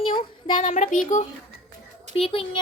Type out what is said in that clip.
ഇതാ നമ്മുടെ പീക്കു. പീക്കു ഇങ്ങനെ.